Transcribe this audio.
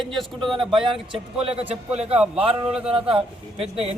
ఏం చేసుకుంటుందో అనే భయానికి చెప్పుకోలేక చెప్పుకోలేక వారం రోజుల తర్వాత పెద్ద.